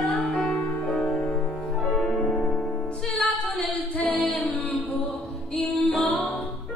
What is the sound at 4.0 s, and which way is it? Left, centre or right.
Music, left.